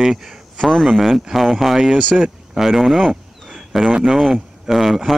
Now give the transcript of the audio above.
Firmament. How high is it? I don't know. I don't know.